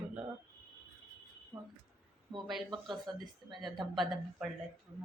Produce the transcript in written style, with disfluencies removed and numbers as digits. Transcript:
मग मोबाईल बघ कसं दिसते माझ्या, धब्बा धब्बा पडलाय पूर्ण.